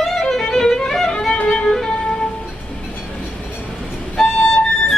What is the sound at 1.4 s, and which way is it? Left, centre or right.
Music, left.